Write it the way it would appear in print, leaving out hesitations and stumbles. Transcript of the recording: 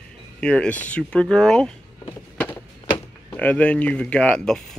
Here is Supergirl. And then you've got the